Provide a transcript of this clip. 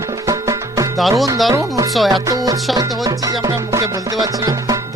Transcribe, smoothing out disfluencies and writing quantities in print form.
দারুণ দারুণ উৎসব, এত উৎসাহিত হচ্ছি যে আমরা মুখে বলতে পারছি না।